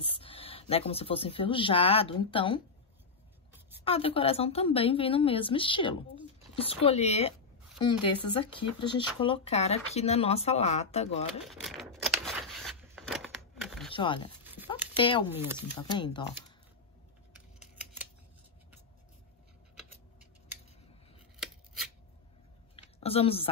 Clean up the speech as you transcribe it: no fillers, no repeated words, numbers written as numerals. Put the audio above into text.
Né, como se fosse enferrujado. Então, a decoração também vem no mesmo estilo. Escolher um desses aqui pra gente colocar aqui na nossa lata agora. Gente, olha, é papel mesmo, tá vendo, ó? Nós vamos usar